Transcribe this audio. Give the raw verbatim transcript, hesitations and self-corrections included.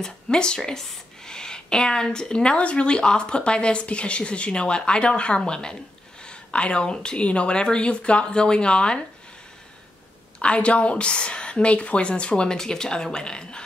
Mistress. And Nell is really off-put by this because she says, you know what, I don't harm women. I don't, you know, whatever you've got going on, I don't make poisons for women to give to other women.